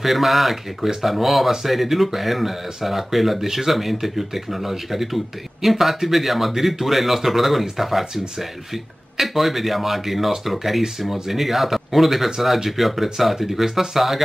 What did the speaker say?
Conferma anche che questa nuova serie di Lupin sarà quella decisamente più tecnologica di tutte. Infatti vediamo addirittura il nostro protagonista farsi un selfie. E poi vediamo anche il nostro carissimo Zenigata, uno dei personaggi più apprezzati di questa saga.